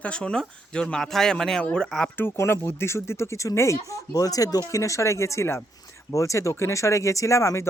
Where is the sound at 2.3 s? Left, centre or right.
Left.